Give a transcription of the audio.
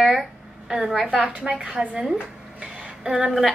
And then right back to my cousin. And then I'm gonna